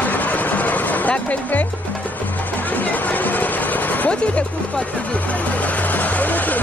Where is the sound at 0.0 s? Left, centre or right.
Left.